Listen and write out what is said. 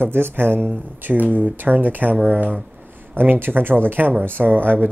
Of this pen to turn the camera, I mean to control the camera. So I would